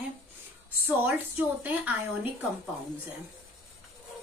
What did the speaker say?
Salts जो होते हैं आयोनिक कंपाउंड्स हैं।